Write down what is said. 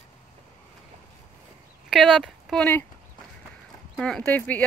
Caleb, pony. Dave beat you.